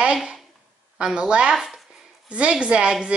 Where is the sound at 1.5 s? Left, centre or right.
Centre.